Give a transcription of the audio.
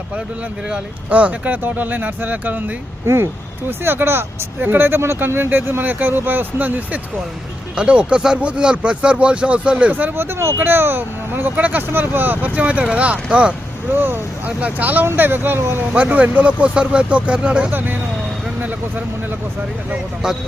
పల్లెటూళ్ళని తిరగాలి. ఎక్కడ తోటలు, నర్సరీ ఎక్కడ ఉంది చూసి, అక్కడ ఎక్కడైతే మనకు కన్వీనియంట్ అయితే, మనకి ఎక్కడ రూపాయి వస్తుందో అని చూసి తెచ్చుకోవాలి. అంటే ఒక్కసారి పోతే చాలు, ప్రతిసారి పోవాల్సిన అవసరం లేదు. ఒక్కసారి పోతే మనకు ఒక్కడే కస్టమర్ పరిచయం అవుతారు కదా. ఇప్పుడు అట్లా చాలా ఉంటాయి ఎకరాలు. మరి నువ్వు ఎన్ని రోజులకు ఒకసారి పోతావు కర్ణాటక? పోతా నేను 2 నెలలకు ఒకసారి, 3 నెలలకు ఒకసారి అట్లా పోతాను.